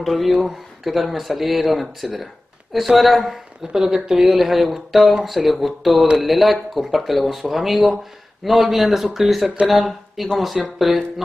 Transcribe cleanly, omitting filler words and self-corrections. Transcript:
Review, qué tal me salieron, etcétera. Eso era, espero que este video les haya gustado. Si les gustó, denle like, compártelo con sus amigos. No olviden de suscribirse al canal y, como siempre, nos